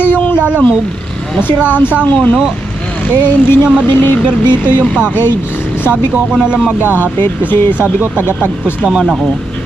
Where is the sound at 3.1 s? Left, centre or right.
Left.